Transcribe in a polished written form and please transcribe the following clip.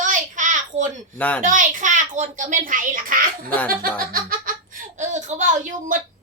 ด้อยค่าคน นั่น ด้อยค่าคนก็แม่นไผล่ะคะ นั่นบาดนี้ เออ เขาเว้าอยู่หมด